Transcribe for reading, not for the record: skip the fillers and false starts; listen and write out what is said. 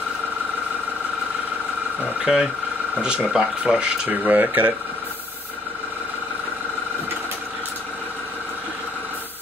Okay, I'm just going to back flush to get it.